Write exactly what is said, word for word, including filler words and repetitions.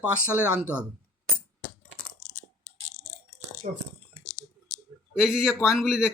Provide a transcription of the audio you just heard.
পাঁচ সালের আনতে হবে। এই যে যে কয়েনগুলি।